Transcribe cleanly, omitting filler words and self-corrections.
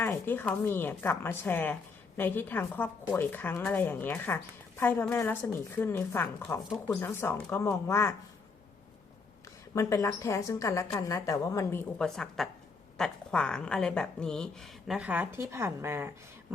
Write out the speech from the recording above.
ที่เขามีกลับมาแชร์ในทิศทางครอบครัวอีกครั้งอะไรอย่างเงี้ยค่ะไพ่พระแม่ลักษมีขึ้นในฝั่งของพวกคุณทั้งสองก็มองว่า มันเป็นรักแท้ซึ่งกันและกันนะ แต่ว่ามันมีอุปสรรคตัดขวางอะไรแบบนี้นะคะ ที่ผ่านมา